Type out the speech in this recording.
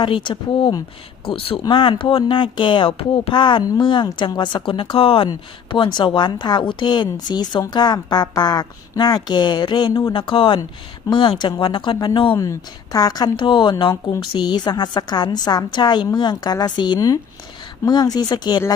ริชภูมิ กุสุมาลย์ โพนนาแก้ว ภูพาน เมือง จังหวัดสกลนคร โพนสวรรค์ ท่าอุเทน ศรีสงคราม ป่าปาก นาแก เรณูนคร เมือง จังหวัดนครพนม ท่าคันโท หนองกุงศรี สหัสขันธ์ สามชัย เมืองกาฬสินธุ์ เมืองศรีสะเกษและ